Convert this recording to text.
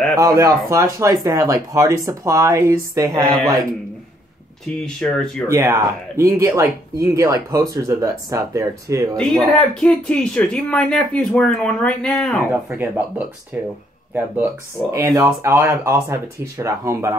Oh, they have flashlights. They have like party supplies. They have like T-shirts. Yeah, you can get like posters of that stuff there too. They even have kid T-shirts. Even my nephew's wearing one right now. And don't forget about books too. They have books. And also, I also have a T-shirt at home, but I